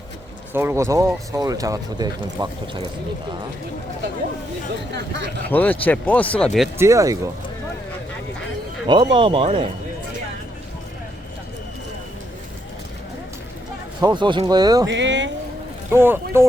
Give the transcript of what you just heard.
서울고속 서울자가 2대 지금 막 도착했습니다. 도대체 버스가 몇 대야 이거? 어마어마하네. 서울서 오신 거예요? 네. 또.